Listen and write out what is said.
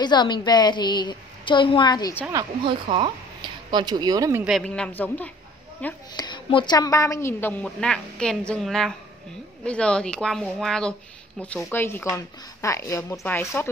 Bây giờ mình về thì chơi hoa thì chắc là cũng hơi khó. Còn chủ yếu là mình về mình làm giống thôi nhá. 130.000 đồng một nạng kèn rừng Lào. Bây giờ thì qua mùa hoa rồi, một số cây thì còn lại một vài sót.